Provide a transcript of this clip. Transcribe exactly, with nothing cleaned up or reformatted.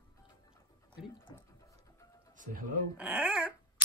Ready? Say hello.